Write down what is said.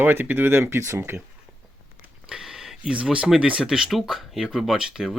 Давайте підведемо підсумки. Із 80 штук, як ви бачите,